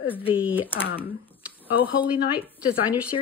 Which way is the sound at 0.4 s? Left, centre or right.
Centre.